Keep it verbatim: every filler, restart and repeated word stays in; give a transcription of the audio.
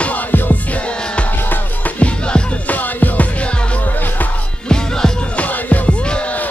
Try your style. We like to try your style. We like to try your style.